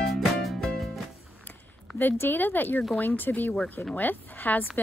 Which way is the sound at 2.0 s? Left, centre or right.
Left.